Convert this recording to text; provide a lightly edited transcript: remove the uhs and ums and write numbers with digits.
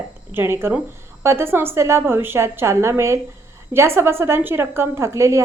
जेणेकरून पतसंस्थेला भविष्यात चालना मिळेल. ज्या सभासदांची रक्कम थकलेली.